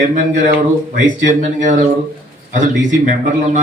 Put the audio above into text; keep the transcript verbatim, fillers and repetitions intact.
Chairman గారు ఎవరు, vice chairman గారు ఎవరు, అసలు డీసీ మెంబర్లు ఉన్నారు.